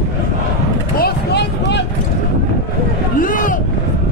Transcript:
Bas bas bas. Yürü.